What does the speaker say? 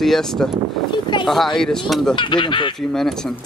Siesta, a hiatus from the digging for a few minutes and